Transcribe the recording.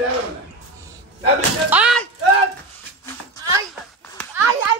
Ai! Ai! Ai! Ai!